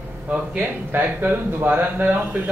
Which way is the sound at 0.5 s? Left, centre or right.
Right.